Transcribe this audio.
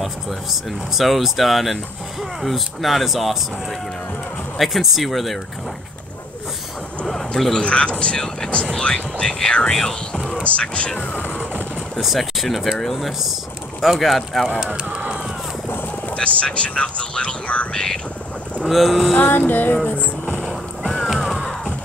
Off cliffs, and so it was done, and it was not as awesome, but you know, I can see where they were coming from. You have to exploit the aerial section. The section of aerialness? Oh god, ow, ow, ow. The section of the Little Mermaid. Under the sea.